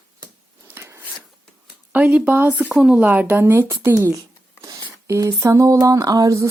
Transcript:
Ali bazı konularda net değil. Sana olan arzusu.